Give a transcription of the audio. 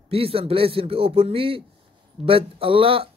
Peace and blessing be upon me, but Allah.